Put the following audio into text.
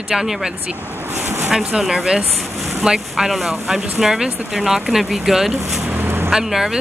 Down here by the sea. I'm so nervous. Like, I don't know. I'm just nervous that they're not gonna be good. I'm nervous.